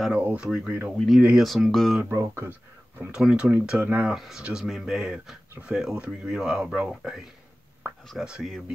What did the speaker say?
Shout out 03 Greedo. We need to hear some good, bro, because from 2020 to now, it's just been bad. So fat 03 Greedo out, bro. Hey, I just gotta see it be.